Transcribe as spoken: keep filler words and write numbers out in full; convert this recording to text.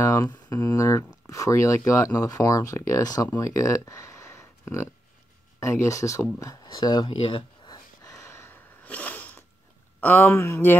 And there before you like go out into the farms, I guess, something like that. And I guess this will, so yeah. Um, yeah.